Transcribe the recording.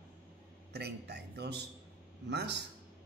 32 más.